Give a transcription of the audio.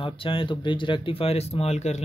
आप चाहें तो ब्रिज रेक्टिफायर इस्तेमाल कर लें।